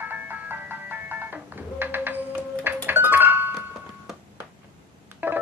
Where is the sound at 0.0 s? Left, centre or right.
Right.